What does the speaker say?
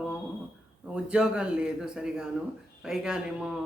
ఉద్యోగం లేదు సరిగాను, పైగానేమో.